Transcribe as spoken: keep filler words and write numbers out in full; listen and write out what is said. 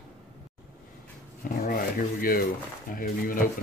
All right, here we go. I haven't even opened.